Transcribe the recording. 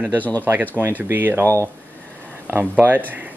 It doesn't look like it's going to be at all. But